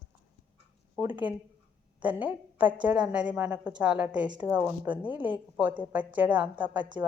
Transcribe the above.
ఉడికితేనే పచ్చడి అన్నది మనకు చాలా టేస్ట్గా ఉంటుంది. లేకపోతే పచ్చడి అంతా పచ్చి.